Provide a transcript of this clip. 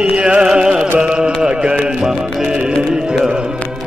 Bagai mahligai.